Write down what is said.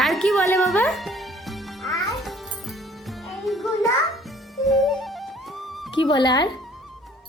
আর কি বলে বাবা? আর এইগুলো। কি বলে আর?